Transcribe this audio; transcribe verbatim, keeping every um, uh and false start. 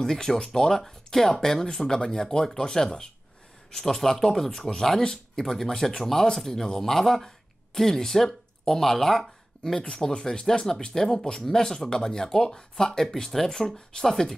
Δείξει ως τώρα και απέναντι στον Καμπανιακό εκτός έδρας. Στο στρατόπεδο της Κοζάνης, η προετοιμασία της ομάδας αυτή την εβδομάδα κύλησε ομαλά, με τους ποδοσφαιριστές να πιστεύουν πως μέσα στον Καμπανιακό θα επιστρέψουν στα θετικά.